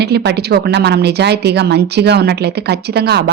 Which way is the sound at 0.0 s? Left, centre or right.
Right.